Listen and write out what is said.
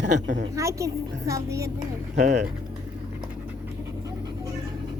Herkes sallıyor değil mi? He.